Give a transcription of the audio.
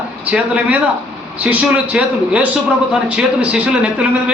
చేతుల మీద శిష్యులు చేతులు, యేసు ప్రభు తన చేతులు శిష్యుల నెత్తుల మీద.